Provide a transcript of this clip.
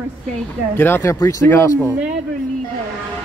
Forsake us. Get out there and preach the gospel. He will never leave us.